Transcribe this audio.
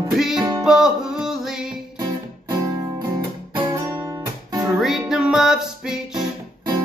People who lead, freedom of speech.